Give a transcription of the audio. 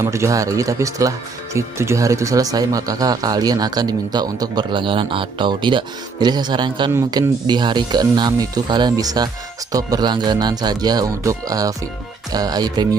7 hari, tapi setelah 7 hari itu selesai maka kalian akan diminta untuk berlangganan atau tidak. Jadi saya sarankan mungkin di hari ke-6 itu kalian bisa stop berlangganan saja untuk AI Premium.